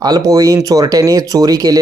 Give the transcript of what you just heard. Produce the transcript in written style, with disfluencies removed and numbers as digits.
अल्पवयीन चोरट्याने चोरी केलेल्या.